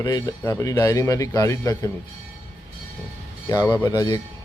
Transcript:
આપણી ડાયરીમાંથી કાઢી જ લખેલું છે કે આવા બધા જે.